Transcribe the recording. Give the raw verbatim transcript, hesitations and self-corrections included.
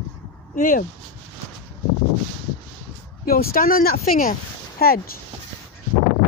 Liam. Yo, stand on that finger. Hedge.